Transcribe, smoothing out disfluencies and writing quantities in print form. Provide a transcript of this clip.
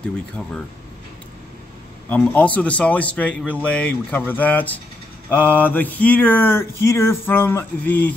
Did we cover? Also the solid state relay, we cover that. The heater from the